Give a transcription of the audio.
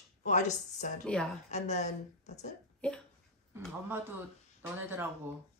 Well, I just said. And then that's it. 응, 엄마도 너네들하고.